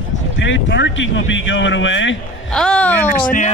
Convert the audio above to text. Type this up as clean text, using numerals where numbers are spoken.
Paid parking will be going away. Oh,